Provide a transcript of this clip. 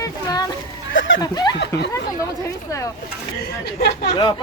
힘들지만 살짝 너무 재밌어요.